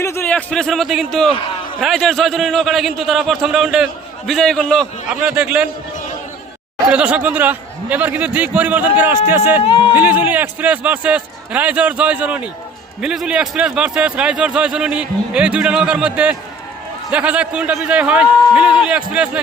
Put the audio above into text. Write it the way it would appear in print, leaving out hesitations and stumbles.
মিলিজুলি এক্সপ্রেসের মধ্যে কিন্তু রাইজের জয়জননী নৌকাটা কিন্তু তারা প্রথম রাউন্ডে বিজয়ী করলো, আপনারা দেখলেন। প্রিয় দর্শক বন্ধুরা, এবার কিন্তু দিক পরিবর্তন করে আসতে আছে মিলিজুলি এক্সপ্রেস ভার্সেস রাইজর জয় জননী। মিলিজুলি এক্সপ্রেস ভার্সেস রাইজর জয় জননী, এই দুইটা নৌকার মধ্যে দেখা যায় কোনটা বিজয় হয়, মিলিজুলি এক্সপ্রেস।